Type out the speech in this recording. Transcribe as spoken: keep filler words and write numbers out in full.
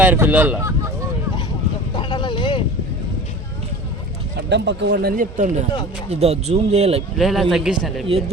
పిల్లలు. అడ్డం పక్క అని చెప్తాండు. ఇదో జూమ్ చేయాలి. లేదా తగ్గించిన. ఎద్దు.